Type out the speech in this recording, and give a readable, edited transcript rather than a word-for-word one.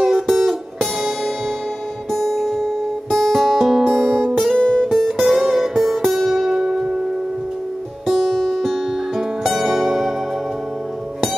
(no speech)